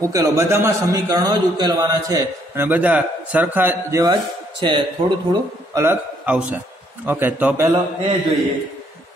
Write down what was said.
ઉકેલો. બધામાં સમીકરણો જ ઉકેલવાના છે અને બધા સરખા જેવા જ છે, થોડું થોડું અલગ આવશે. ઓકે, તો પહેલો એ જોઈએ.